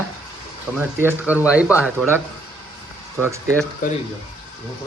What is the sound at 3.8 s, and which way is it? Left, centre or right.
Speech, left.